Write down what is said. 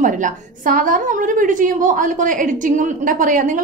വരില്ല. സാധാരണ നമ്മളൊരു വീഡിയോ ചെയ്യുമ്പോൾ അതിൽ കുറെ എഡിറ്റിങ്ങും എന്താ പറയുക, നിങ്ങൾ